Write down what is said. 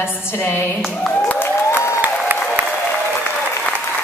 Us today.